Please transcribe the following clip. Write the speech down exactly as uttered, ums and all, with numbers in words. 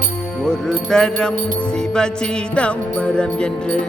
ஒரு தரம் சிவசிதம்பரம் என்று.